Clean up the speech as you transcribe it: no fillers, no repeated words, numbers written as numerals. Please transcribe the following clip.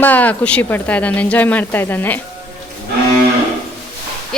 ತುಂಬ ಖುಷಿ ಪಡ್ತಾ ಇದ್ದಾನೆ, ಎಂಜಾಯ್ ಮಾಡ್ತಾ ಇದ್ದಾನೆ.